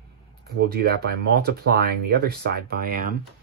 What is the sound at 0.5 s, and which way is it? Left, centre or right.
Speech, right.